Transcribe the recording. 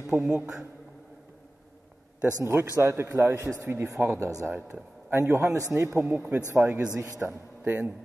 Nepomuk, dessen Rückseite gleich ist wie die Vorderseite. Ein Johannes Nepomuk mit zwei Gesichtern, der in